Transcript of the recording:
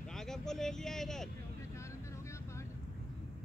राघव को ले लिया इधर।